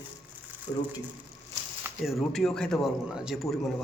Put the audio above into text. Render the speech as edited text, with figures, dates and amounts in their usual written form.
রুটি, এই রুটিও খাইতে পারবো না যে পরিমাণে।